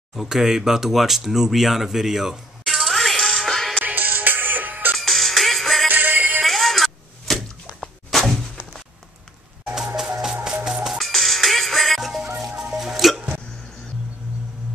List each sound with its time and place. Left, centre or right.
0.1 s speech: centre
3.8 s music: right
4.9 s music: centre
5.9 s music: right
6.4 s a sound: centre
10.4 s music: centre
11.0 s music: centre
12.4 s music: centre